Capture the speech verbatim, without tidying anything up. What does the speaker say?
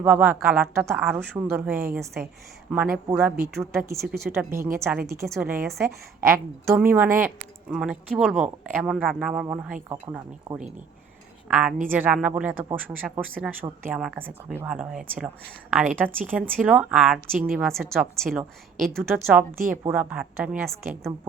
বাবা, কালারটা তো আরও সুন্দর হয়ে গেছে, মানে পুরা বিটরুটটা কিছু কিছুটা ভেঙে চারিদিকে চলে গেছে একদমই, মানে মানে কি বলবো, এমন রান্না আমার মনে হয় কখনো আমি করিনি। আর নিজের রান্না বলে এত প্রশংসা করছি না, সত্যি আমার কাছে খুবই ভালো হয়েছিল। আর এটা চিকেন ছিল আর চিংড়ি মাছের চপ ছিল, এই দুটো চপ দিয়ে পুরো ভাতটা আমি আজকে একদম।